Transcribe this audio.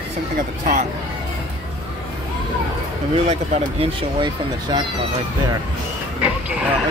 Something at the top. And we were like about an inch away from the jackpot right there.